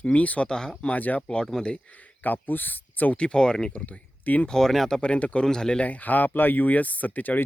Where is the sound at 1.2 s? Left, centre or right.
Centre.